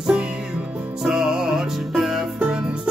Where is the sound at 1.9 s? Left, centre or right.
Centre.